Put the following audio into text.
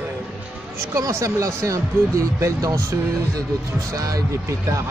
Je commence à me lasser un peu des belles danseuses et de tout ça, et des pétards.